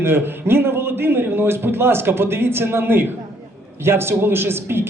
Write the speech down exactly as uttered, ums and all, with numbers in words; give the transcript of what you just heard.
Ніна Володимирівна, ось, будь ласка, подивіться на них. Я всього лише спікер.